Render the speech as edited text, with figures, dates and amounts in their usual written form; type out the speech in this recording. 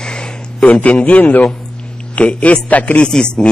Entendiendo que esta crisis